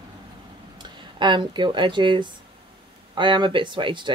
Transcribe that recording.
Gilt edges. I am a bit sweaty today.